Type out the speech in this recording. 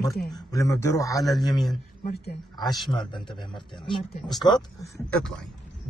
مرتين. ولما بدي أروح على اليمين؟ مرتين. على الشمال بنتبه مرتين. مرتين. وصلت؟ اطلعي.